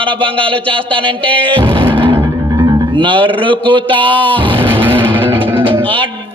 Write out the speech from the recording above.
మానభంగాలు చేస్తానంటే నరుకుతా.